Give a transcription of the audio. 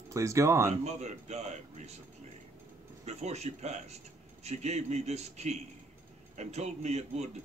Please go on. My mother died recently. Before she passed, she gave me this key and told me it would